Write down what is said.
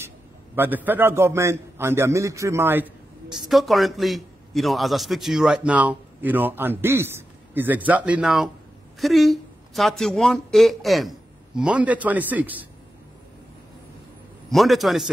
By the federal government and their military might, still currently, as I speak to you right now, and this is exactly now 3:31 a.m., Monday 26. Monday 26.